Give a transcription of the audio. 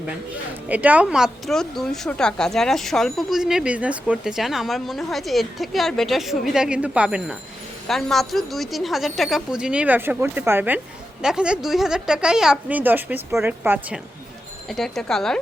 এটাও মাত্র 200 টাকা। যারা স্বল্প পুঁজি নিয়ে বিজনেস করতে চান, আমার মনে হয় যে এর থেকে আর বেটার সুবিধা কিন্তু পাবেন না, কারণ মাত্র 2-3 হাজার টাকা পুঁজি নিয়ে ব্যবসা করতে পারবেন। দেখা যায় 2000 টাকাই আপনি 10 পিস প্রোডাক্ট পাচ্ছেন। এটা একটা কালার।